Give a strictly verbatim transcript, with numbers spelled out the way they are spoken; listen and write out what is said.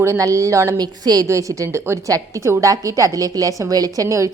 കൂടി നല്ലോണം മിക്സ് ചെയ്ത് വെച്ചിട്ടുണ്ട്. ഒരു ചട്ടി ചൂടാക്കിയിട്ട് അതിലേക്ക് ലേശം വെളിച്ചെണ്ണ ഒഴിച്ച്.